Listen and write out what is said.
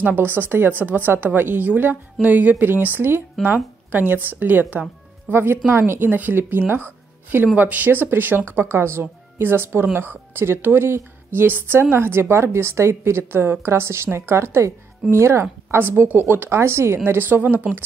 Была состояться 20 июля, но ее перенесли на конец лета. Во Вьетнаме и на Филиппинах фильм вообще запрещен к показу из-за спорных территорий. Есть сцена, где Барби стоит перед красочной картой мира, а сбоку от Азии нарисована.